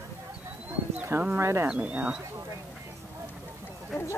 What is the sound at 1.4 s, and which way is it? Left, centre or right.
Speech, right.